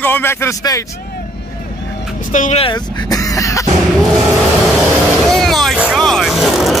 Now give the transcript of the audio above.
Going back to the States. Stupid ass. Oh my God.